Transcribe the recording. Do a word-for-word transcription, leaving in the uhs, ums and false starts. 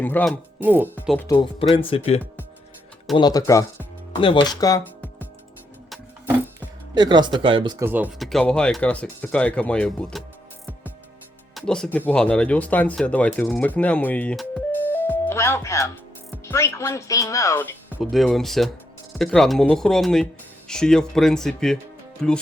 Грам. Ну, тобто, в принципі, вона така не важка. Якраз така, я би сказав, така вага, якраз така, яка має бути. Досить непогана радіостанція. Давайте вмикнемо її, Welcome. Frequency mode. Подивимося. Екран монохромний, що є, в принципі,